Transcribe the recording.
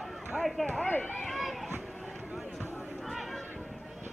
Hai, hai!